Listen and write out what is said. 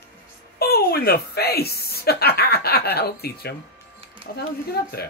Oh, in the face! That'll teach him. How the hell did you get up there?